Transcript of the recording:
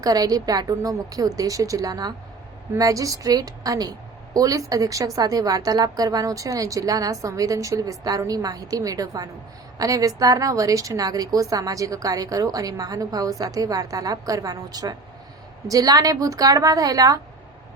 કરાયેલી પ્લાટૂનનો મુખ્ય ઉદ્દેશ્ય જિલ્લાના મેજિસ્ટ્રેટ અને પોલીસ અધિક્ષક સાથે વાર્તાલાપ કરવાનો છે અને જિલ્લાના સંવેદનશીલ વિસ્તારોની માહિતી મેળવવાનો અને વિસ્તારના વરિષ્ઠ નાગરિકો, સામાજિક કાર્યકરો અને મહાનુભાવો સાથે વાર્તાલાપ કરવાનો છે. જિલ્લાને ભૂતકાળમાં થયેલા.